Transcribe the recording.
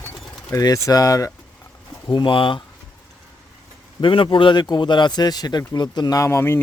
Racer, হুমা, বিভিন্ন প্রজাতির কবুতর আছে। সেটাগুলোর তো নাম আমি।